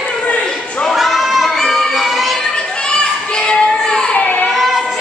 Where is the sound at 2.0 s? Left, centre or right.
Centre.